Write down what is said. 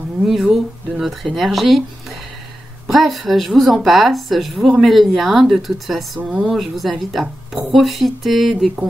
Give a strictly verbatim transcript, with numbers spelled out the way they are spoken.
niveaux de notre énergie. Bref, je vous en passe, je vous remets le lien de toute façon, je vous invite à profiter des conférences.